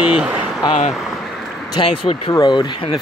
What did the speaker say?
The tanks would corrode and the